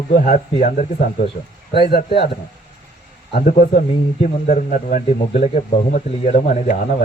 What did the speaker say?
ముగ్గు హ్యాపీ, అందరికీ సంతోషం. ప్రైజ్ వస్తే అదనం. అందుకోసం మీ ఇంటి ముందర ఉన్నటువంటి ముగ్గులకే బహుమతులు ఇవ్వడం అనేది ఆనవాయితీ.